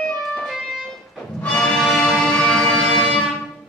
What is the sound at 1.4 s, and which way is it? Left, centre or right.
Music, centre.